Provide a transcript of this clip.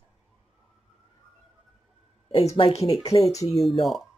Is making it clear to you lot.